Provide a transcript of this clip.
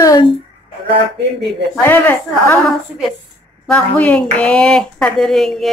Rabbim bilir. Evet. Allah nasip etsin. Bak bu yenge, Kader yenge.